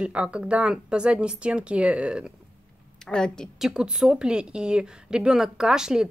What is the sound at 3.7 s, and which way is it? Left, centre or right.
A woman's voice, centre.